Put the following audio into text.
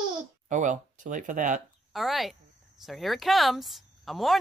Oh well, too late for that. All right, so here it comes. I'm warning.